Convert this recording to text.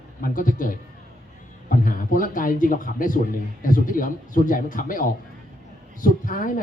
มันก็จะเกิด ปัญหาเพราะร่างกายจริงๆเราขับได้ส่วนหนึ่งแต่ส่วนที่เหลือส่วนใหญ่มันขับไม่ออก สุดท้ายนะ